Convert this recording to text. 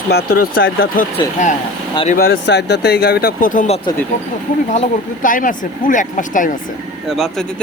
মাত্র 4 দাঁত হচ্ছে। হ্যাঁ। আর এবারে 4 দাঁতে এই গাভিটা প্রথম বাচ্চা দিবে। খুবই ভালো করে, টাইম আছে, ফুল 1 মাস টাইম আছে। বাচ্চা দিতে।